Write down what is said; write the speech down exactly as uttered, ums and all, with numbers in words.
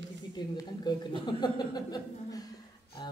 கிட்ட இருந்து தான் கேட்கணும்.